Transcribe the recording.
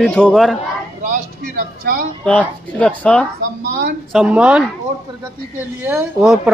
होकर राष्ट्र की रक्षा, सम्मान और प्रगति के लिए। और।